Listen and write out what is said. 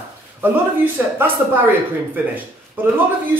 A lot of you said, that's the barrier cream finished, but a lot of you